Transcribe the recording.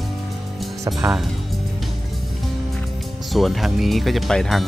สะพาน ส่วนทางนี้ก็จะไปทาง